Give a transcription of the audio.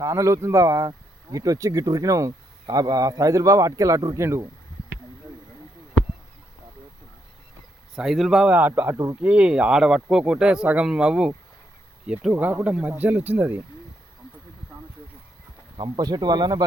చాలా లోతుంది బావా. గిట్టు వచ్చి గిట్టు ఉరికినావు. ఆ సైదులు బావ అటుకెళ్ళి అటు ఉరికిండు. సైదులు బావ అటు ఉరికి ఆడ పట్టుకోకుంటే సగం అవ్వు ఎటు కాకుండా మధ్యలో వచ్చింది అది. కంప చెట్టు వల్లనే.